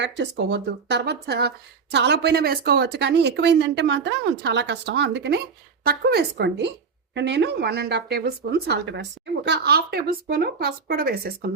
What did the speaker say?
Add చేసుకోవద్దు. తర్వాత చాలా పైన వేసుకోవచ్చు, కానీ ఎక్కువైందంటే మాత్రం చాలా కష్టం. అందుకని తక్కువ వేసుకోండి. నేను 1.5 table spoon salt వేస్తాను. ఒక half table spoon పసుపు కూడా వేసేసుకుందాం.